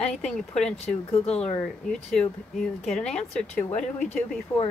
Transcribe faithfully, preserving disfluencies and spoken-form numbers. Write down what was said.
Anything you put into Google or YouTube, you get an answer to. What did we do before?